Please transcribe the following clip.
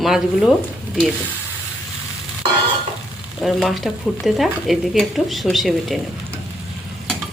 মাছগুলো দিয়ে দেব। এবার মাছটা ফুটতে থাক, এদিকে একটু সর্ষে বেটে নেব।